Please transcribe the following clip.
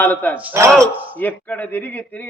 ఎక్కడ తిరిగి తిరిగి.